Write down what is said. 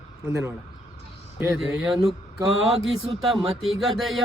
ಮುಂದೆ ನೋಡೋಣ. ಎದೆಯ ನುಕ್ಕಾಗಿಸುತ್ತ ಮತಿಗದೆಯ.